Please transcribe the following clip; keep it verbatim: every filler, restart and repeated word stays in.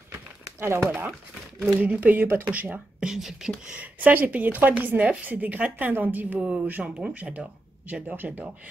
Alors voilà, mais j'ai dû payer pas trop cher. Je sais plus. Ça, j'ai payé trois dix-neuf. C'est des gratins d'endives au jambon. J'adore, j'adore, j'adore.